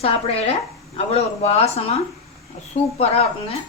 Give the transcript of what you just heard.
சாப்பிடையில அவ்வளோ ஒரு வாசமாக சூப்பராக இருக்குங்க.